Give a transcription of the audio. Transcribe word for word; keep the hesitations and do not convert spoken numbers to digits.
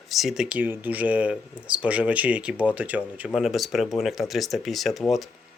Всі такі дуже споживачі, які багато тягнуть. У мене безперебойник на триста п'ятдесят ват.